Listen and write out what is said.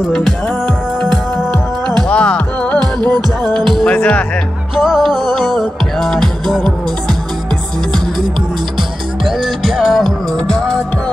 वाह, मजा है। हो क्या है भरोसा इस जिंदगी का, कल क्या होगा।